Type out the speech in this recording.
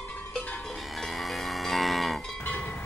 (no speech)